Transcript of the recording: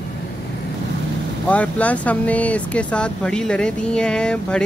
और प्लस हमने इसके साथ बड़ी लरें दी हैं, बड़े।